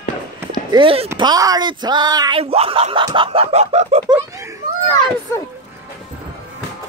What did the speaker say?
It's party time!